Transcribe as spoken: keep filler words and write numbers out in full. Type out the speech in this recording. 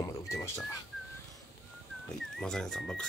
まで起きてました。はい、マサニャンさん爆。